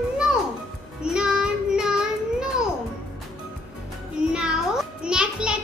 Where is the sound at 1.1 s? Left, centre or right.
Centre.